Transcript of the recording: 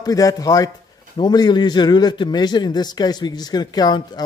Copy that height. Normally you'll use a ruler to measure. In this case, we're just going to count.